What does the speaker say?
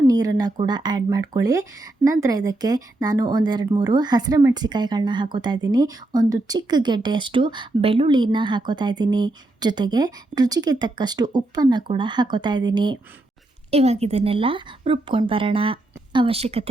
ನೀರನ್ನು ಕೂಡ ಆ್ಯಡ್ ಮಾಡ್ಕೊಳ್ಳಿ. ನಂತರ ಇದಕ್ಕೆ ನಾನು ಒಂದೆರಡು ಮೂರು ಹಸಿರು ಮೆಣಸಿಕಾಯಿಗಳನ್ನ ಹಾಕೋತಾ ಇದ್ದೀನಿ. ಒಂದು ಚಿಕ್ಕ ಗೆಡ್ಡೆಯಷ್ಟು ಬೆಳ್ಳುಳ್ಳಿನ ಹಾಕೋತಾ ಇದ್ದೀನಿ. ಜೊತೆಗೆ ರುಚಿಗೆ ತಕ್ಕಷ್ಟು ಉಪ್ಪನ್ನು ಕೂಡ ಹಾಕೋತಾ ಇದ್ದೀನಿ. ಇವಾಗ ಇದನ್ನೆಲ್ಲ ರುಬ್ಕೊಂಡು ಬರೋಣ. ಅವಶ್ಯಕತೆ.